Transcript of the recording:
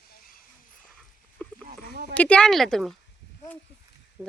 किती आणलं तुम्ही?